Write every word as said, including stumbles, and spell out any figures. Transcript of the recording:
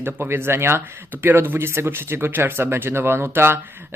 Do powiedzenia. Dopiero dwudziestego trzeciego czerwca będzie nowa nuta.